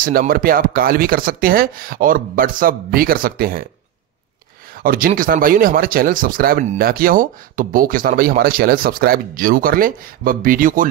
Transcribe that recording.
Number पे आप call भी कर सकते हैं और व्हाट्सएप भी कर सकते हैं। और जिन किसान भाइयों ने हमारे चैनल सब्सक्राइब ना किया हो तो वो किसान भाई हमारा चैनल सब्सक्राइब जरूर कर लें व वीडियो को।